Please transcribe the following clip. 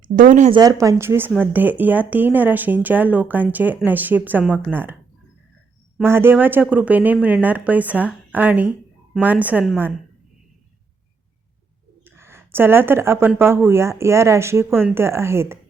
2025मध्ये या तीन राशींच्या लोकांचे नशीब चमकणार. महादेवाच्या कृपेने मिळणार पैसा आणि मानसन्मान. चला तर आपण पाहूया या राशी कोणत्या आहेत.